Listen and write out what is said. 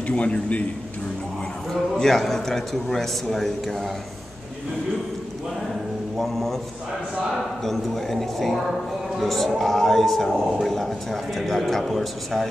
Do on your knee during the winter? Yeah, I try to rest like 1 month. Don't do anything, just ice and relax. After that, couple exercise.